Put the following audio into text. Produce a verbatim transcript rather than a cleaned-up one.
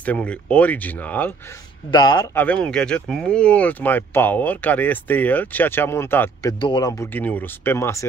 Sistemului original, dar avem un gadget mult mai power, care este el, ceea ce am montat pe două Lamborghini Urus, pe Maserati.